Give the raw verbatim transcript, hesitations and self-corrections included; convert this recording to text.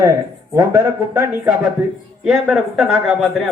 உன் பேரை கூப்பிட்டா நீ காப்பாத்து, என் பேரை கூப்பிட்டா நான் காப்பாத்துறேன்.